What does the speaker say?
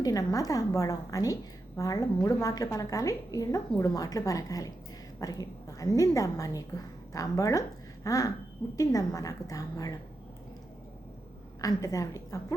ముట్టినమ్మ తాంబూలం అని వాళ్ళ 3 మాటలు పలకాలి, వీళ్ళు 3 మాటలు పలకాలి. మరి అందిందమ్మా నీకు తాంబూలం, ముట్టిందమ్మా నాకు తాంబూలం అంటదావిడ. అప్పుడు.